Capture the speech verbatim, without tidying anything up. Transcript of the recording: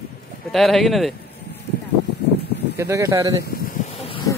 Tyre है कि नहीं? किधर के टायर है?